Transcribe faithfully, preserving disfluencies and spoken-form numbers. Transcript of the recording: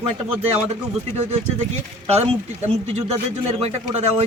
একটা পর্যায়ে আমাদেরকে উপস্থিত হতে হচ্ছে যে কি তাদের মুক্তি মুক্তিযোদ্ধাদের জন্য এরকম একটা কোটা দেওয়া হয়েছে।